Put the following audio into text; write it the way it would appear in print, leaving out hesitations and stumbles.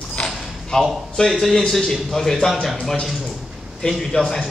好，所以这件事情，同学这样讲有没有清楚？Tangent 叫 sin。